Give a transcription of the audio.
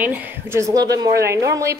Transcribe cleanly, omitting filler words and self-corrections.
which is a little bit more than I normally